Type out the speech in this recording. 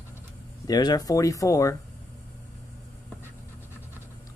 There's our 44.